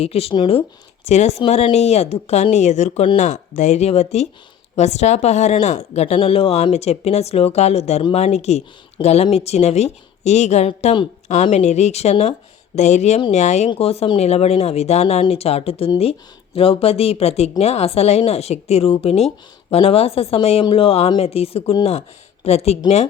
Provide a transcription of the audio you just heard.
శ్రీకృష్ణుడు. చిరస్మరణీయ దుఃఖాన్ని ఎదుర్కొన్న ధైర్యవతి. వస్త్రాపహరణ ఘటనలో ఆమె చెప్పిన శ్లోకాలు ధర్మానికి గళమిచ్చినవి. ఈ ఘట్టం ఆమె నిరీక్షణ, ధైర్యం, న్యాయం కోసం నిలబడిన విధానాన్ని చాటుతుంది. ద్రౌపది ప్రతిజ్ఞ అసలైన శక్తి రూపిణి. వనవాస సమయంలో ఆమె తీసుకున్న ప్రతిజ్ఞ.